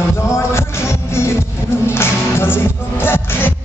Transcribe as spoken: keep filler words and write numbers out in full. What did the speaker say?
Lord created you, 'cause he looked at